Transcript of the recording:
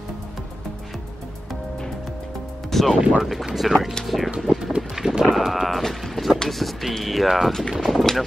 So what are the considerations here? So this is the inner